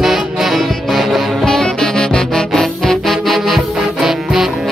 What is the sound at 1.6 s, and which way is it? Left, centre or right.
Music, centre.